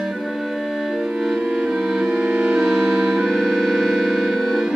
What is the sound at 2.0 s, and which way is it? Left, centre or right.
Music, right.